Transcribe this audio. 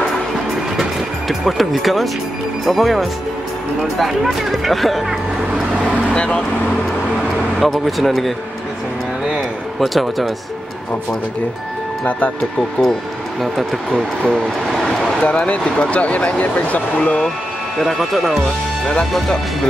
Dek padha ngigal, Mas. Apa ke, Mas? Menurut teror. Apa kuwi jenenge iki? Jenengane Waca, Mas. Apa lagi? Nata de coco. Nata de coco. Carane dikocok nek iki ping 10. Ora kocok napa, Mas? Nek ora kocok.